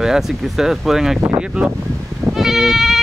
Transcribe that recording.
Así que ustedes pueden adquirirlo.